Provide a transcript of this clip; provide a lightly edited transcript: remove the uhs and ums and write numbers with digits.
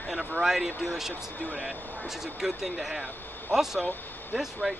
And a variety of dealerships to do it at, which is a good thing to have. Also, this right